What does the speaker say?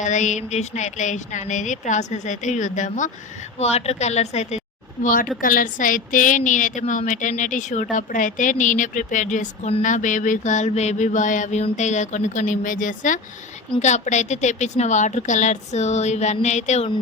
కదా, ఏం చేసినా ఎట్లా చేసినా అనేది ప్రాసెస్ అయితే చూద్దాము. వాటర్ కలర్స్ అయితే నేనైతే మా మెటర్నిటీ షూట్ అప్పుడు అయితే నేనే ప్రిపేర్ చేసుకున్న. Baby girl, baby bye అవి ఉంటాయి కదా కొన్ని కొన్ని ఇమేజెస్. ఇంకా అప్పుడైతే తెప్పించిన వాటర్ కలర్స్ ఇవన్నీ అయితే.